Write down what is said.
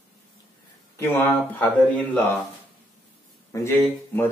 किंवा father in law म्हणजे.